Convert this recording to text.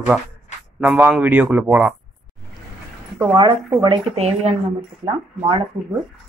தான். நம்ம வாங்க வீடியோக்குள்ளே போகலாம். இப்போ வாழைப்பூ வடைக்கு தேவையான நம்ம எடுத்துக்கலாம். வாழைப்பூவு.